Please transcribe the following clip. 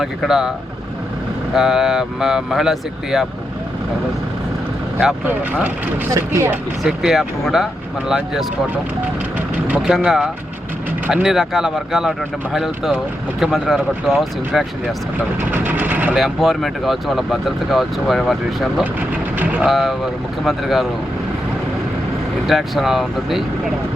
మనకి ఇక్కడ మహిళా శక్తి యాప్, శక్తి యాప్ కూడా మనం లాంచ్ చేసుకోవటం. ముఖ్యంగా అన్ని రకాల వర్గాల మహిళలతో ముఖ్యమంత్రి గారు ఒక 2 అవర్స్ ఇంటరాక్షన్ చేస్తుంటారు. వాళ్ళ ఎంపవర్మెంట్ కావచ్చు, వాళ్ళ భద్రత కావచ్చు, వాటి విషయంలో ముఖ్యమంత్రి గారు ఇంటరాక్షన్ ఉంటుంది.